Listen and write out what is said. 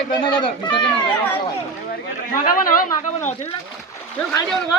मागा पण हो, मागा पण हो. खाली ठेवू.